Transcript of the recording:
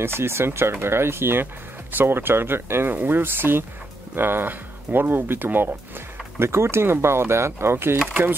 See Suncharger right here, solar charger, and we'll see what will be tomorrow. The cool thing about that, okay, it comes